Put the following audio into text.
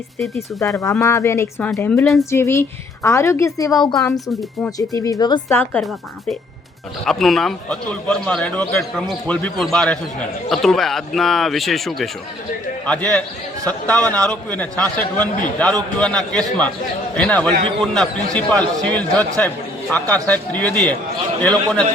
સ્થિતિ સુધારવામાં આવે અને 108 એમ્બ્યુલન્સ જેવી આરોગ્ય સેવાઓ ગામ સુધી પહોંચે તેવી વ્યવસ્થા કરવામાં આવે. આપનું નામ? અતુલ પરમાર, એડવોકેટ, પ્રમુખ, વલભીપુર બાર એસોસિએશન. અતુલભાઈ, આજના વિષય શું કહેશો? આજે 57 આરોપીઓને 66(1)(b) દારૂ પીવાના કેસમાં એના વલભીપુરના પ્રિન્સિપાલ સિવિલ જજ સાહેબ આકાશ સાહેબ ત્રિવેદીએ એ લોકોને.